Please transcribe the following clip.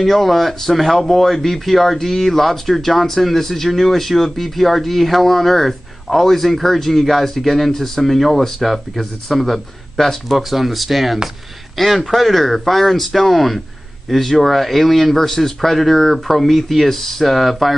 Mignola, some Hellboy, BPRD, Lobster Johnson. This is your new issue of BPRD, Hell on Earth. Always encouraging you guys to get into some Mignola stuff because it's some of the best books on the stands. And Predator, Fire and Stone is your Alien versus Predator, Prometheus, Fire